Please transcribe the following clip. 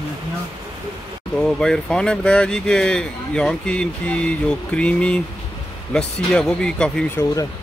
तो भाई इरफान ने बताया जी कि यहाँ की इनकी जो क्रीमी लस्सी है वो भी काफ़ी मशहूर है।